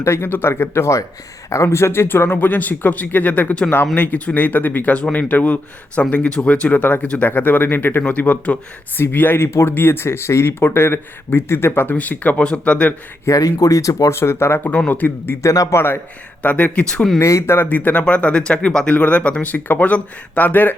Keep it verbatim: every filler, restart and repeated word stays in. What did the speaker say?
কিন্তু তার ক্ষেত্রে হয়। এখন বিষয় হচ্ছে, চুরানব্বই জন শিক্ষক শিক্ষিকা যাদের কিছু নাম নেই, কিছু নেই, তাদের বিকাশ ভবনে ইন্টারভিউ সামথিং কিছু হয়েছিল, তারা কিছু দেখাতে পারেনি টেটের নথিপত্র। সিবিআই রিপোর্ট দিয়েছে, সেই রিপোর্টের ভিত্তিতে প্রাথমিক শিক্ষা পর্ষদ তাদের হিয়ারিং করিয়েছে পর্ষদে, তারা কোনো নথি দিতে না পারায়, তাদের কিছু নেই, তারা দিতে না পারায় তাদের চাকরি বাতিল করে দেয় প্রাথমিক শিক্ষা পর্ষদ। তাদের।